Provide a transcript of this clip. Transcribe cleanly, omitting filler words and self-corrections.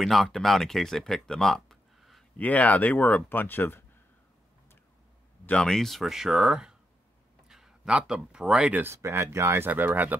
We knocked them out in case they picked them up. Yeah, they were a bunch of dummies for sure. Not the brightest bad guys I've ever had the